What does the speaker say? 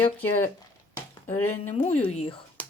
Як я реанімую їх?